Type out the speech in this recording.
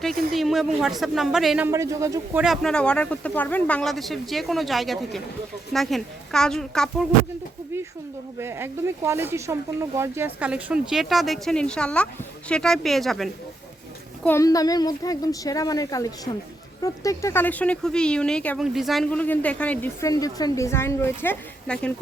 এটাই কিন্তু ইমো এবং হোয়াটসঅ্যাপ নাম্বার। এই নাম্বারে যোগাযোগ করে আপনারা অর্ডার করতে পারবেন বাংলাদেশের যে কোনো জায়গা থেকে। দেখেন কাপড়গুলো কিন্তু খুবই সুন্দর হবে, একদমই কোয়ালিটি সম্পন্ন গর্জিয়াস কালেকশন। যেটা দেখছেন ইনশাল্লাহ সেটাই পেয়ে যাবেন কম দামের মধ্যে, একদম সেরা মানের কালেকশন। প্রত্যেকটা কালেকশনই খুবই ইউনিক এবং ডিজাইনগুলো কিন্তু এখানে different different design রয়েছে। দেখেন।